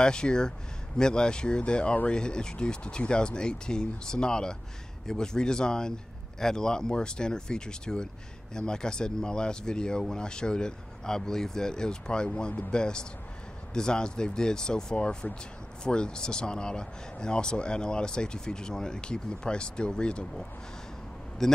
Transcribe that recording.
Last year, mid last year, they already had introduced the 2018 Sonata. It was redesigned, added a lot more standard features to it, and like I said in my last video when I showed it, I believe that it was probably one of the best designs they've did so far for the Sonata, and also adding a lot of safety features on it and keeping the price still reasonable. The